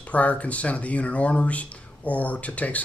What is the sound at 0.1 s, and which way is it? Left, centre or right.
Speech, left.